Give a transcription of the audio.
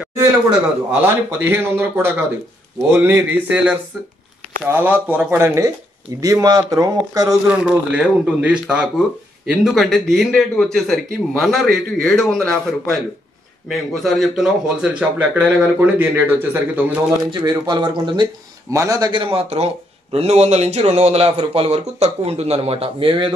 5,000 కూడా కాదు, అలానే 1500 కూడా కాదు. ఓన్లీ రీసేలర్స్ చాలా త్వరపడండి. ఇది మాత్రం ఒక్క రోజు రెండు రోజులే ఉంటుంది స్టాకు. ఎందుకంటే దీని రేటు వచ్చేసరికి మన రేటు 750 రూపాయలు. మేము ఇంకోసారి చెప్తున్నాం, హోల్సేల్ షాప్లో ఎక్కడైనా కనుక్కోండి, దీని రేటు వచ్చేసరికి 900 నుంచి 1000 రూపాయల వరకు ఉంటుంది. మన దగ్గర మాత్రం 200 నుంచి 250 రూపాయల వరకు తక్కువ ఉంటుంది అనమాట. మేమేదో.